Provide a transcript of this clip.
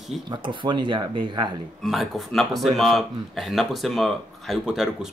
Mikrofoni ya bei ghali. Naposema hayupo tayari.